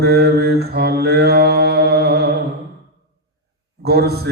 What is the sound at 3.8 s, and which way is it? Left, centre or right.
Speech, right.